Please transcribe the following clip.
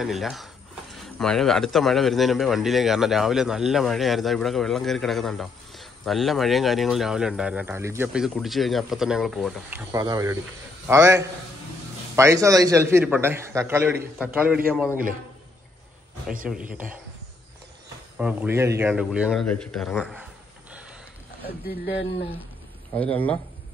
ഇല്ല. മഴ, അടുത്ത മഴ വരുന്നതിന് മുമ്പേ വണ്ടിയിലേക്ക്. കാരണം രാവിലെ നല്ല മഴയായിരുന്നു. ഇവിടെയൊക്കെ വെള്ളം കയറി കിടക്കുന്നുണ്ടോ? നല്ല മഴയും കാര്യങ്ങളും രാവിലെ ഉണ്ടായിരുന്നു കേട്ടോ. ലിജി അപ്പോൾ ഇത് കുടിച്ചു കഴിഞ്ഞാൽ അപ്പം തന്നെ ഞങ്ങൾ പോകട്ടോ. അപ്പോൾ അതാ പരിപാടി. അവേ പൈസ ഈ ഷെൽഫി ഇരിപ്പട്ടെ. തക്കാളി മേടിക്കാൻ പോകുന്നെങ്കിലേ പൈസ മേടിക്കട്ടെ. ആ ഗുളിക കഴിക്കാണ്ട് ഗുളിക കൂടെ കഴിച്ചിട്ട് ഇറങ്ങാം. അതിലെണ്ണ. അതിലെണ്ണ.